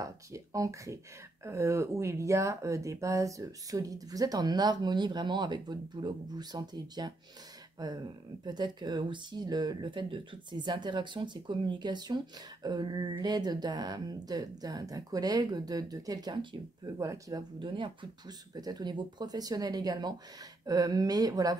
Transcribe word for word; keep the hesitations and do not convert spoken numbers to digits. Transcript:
Qui est ancré, euh, où il y a euh, des bases solides. Vous êtes en harmonie vraiment avec votre boulot, vous vous sentez bien. Euh, peut-être que aussi le, le fait de toutes ces interactions, de ces communications, euh, l'aide d'un, d'un, d'un collègue, de, de quelqu'un qui peut, voilà, qui va vous donner un coup de pouce, peut-être au niveau professionnel également. Euh, mais voilà,